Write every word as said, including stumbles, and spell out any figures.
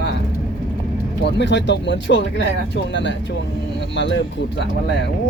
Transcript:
ฝนไม่ค่อยตกเหมือนช่วงแรกๆนะช่วงนั้นแหละช่วงมาเริ่มขุดสระวันแรกโอ้